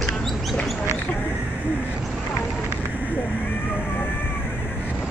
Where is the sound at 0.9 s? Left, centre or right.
Left.